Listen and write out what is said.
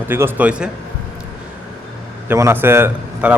ক্ষতিগ্রস্ত হয়েছে। যেমন আছে তারা।